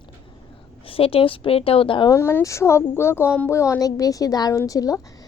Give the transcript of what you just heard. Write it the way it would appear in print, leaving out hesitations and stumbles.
Setting স্প্রেটাও দারুণ, মানে সবগুলো কম্বোই অনেক বেশি দারুণ ছিল।